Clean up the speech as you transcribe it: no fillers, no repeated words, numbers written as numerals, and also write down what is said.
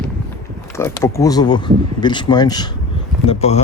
Так, по кузову більш-менш непогано.